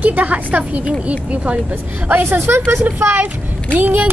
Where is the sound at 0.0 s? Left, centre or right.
Right.